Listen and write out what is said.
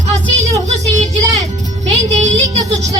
Asil ruhlu seyirciler, beni delilikle suçlayın.